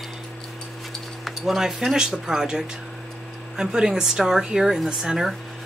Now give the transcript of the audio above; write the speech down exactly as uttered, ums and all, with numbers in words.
When I finish the project, I'm putting a star here in the center.